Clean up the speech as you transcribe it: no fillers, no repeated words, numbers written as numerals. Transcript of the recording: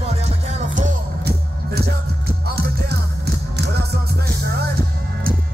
On the count of four to jump up and down with us on stage, all right?